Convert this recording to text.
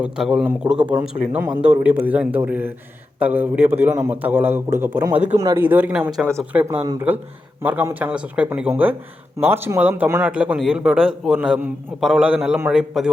தகவல் நம்ம கொடுக்க போகிறோம்னு சொல்லியிருந்தோம். அந்த ஒரு வீடியோ பதிவு தான் இந்த ஒரு வீடியோ பதிவில் நம்ம தகவலாக கொடுக்க போகிறோம். அதுக்கு முன்னாடி இது வரைக்கும் நம்ம சேனலை சப்ஸ்கிரைப் பண்ணாத நண்பர்கள் மறக்காமல் சேனலை சப்ஸ்கிரைப் பண்ணிக்கோங்க. மார்ச் மாதம் தமிழ்நாட்டில் கொஞ்சம் இயல்போட ஒரு பரவலாக நல்ல மழை பதிவு.